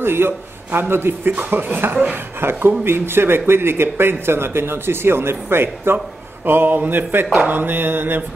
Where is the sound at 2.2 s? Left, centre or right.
Right.